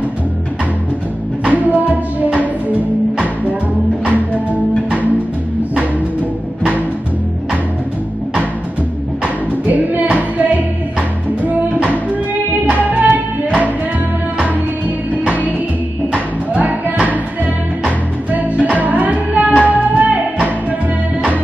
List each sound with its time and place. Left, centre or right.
1.4 s music: right
9.2 s music: right
18.3 s music: right